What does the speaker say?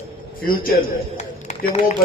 Future में कि वो।